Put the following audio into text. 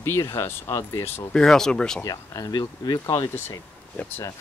Bierhuis Oud Beersel. Bierhuis Oud Beersel. Yeah, and we'll call it the same. Yep.